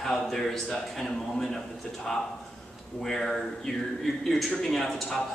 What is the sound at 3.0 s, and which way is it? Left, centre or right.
A man's voice, centre.